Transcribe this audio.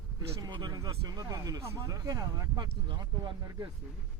İşin modernizasyonuna döndünüz siz de. Ama genel olarak baktığım zaman kovanları göstereyim.